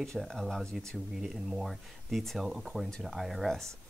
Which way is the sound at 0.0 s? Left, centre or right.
Centre.